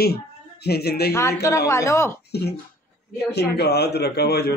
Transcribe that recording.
जिंदगी हाथ तो रखवा लो। इनका हाथ रखा हुआ जो।